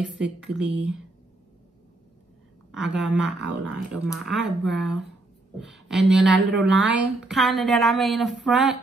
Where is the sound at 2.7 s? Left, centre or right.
Centre.